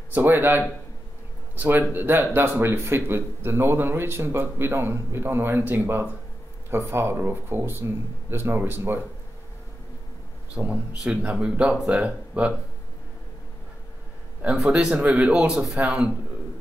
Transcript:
So that doesn't really fit with the northern region, but we don't know anything about her father, of course, and there's no reason why someone shouldn't have moved up there. And for this, and we also found